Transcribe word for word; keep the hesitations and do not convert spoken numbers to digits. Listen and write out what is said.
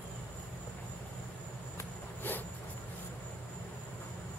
(no speech)